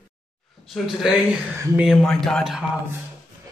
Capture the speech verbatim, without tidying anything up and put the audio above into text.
So today, me and my dad have